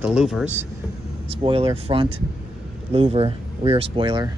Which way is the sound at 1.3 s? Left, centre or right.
Centre.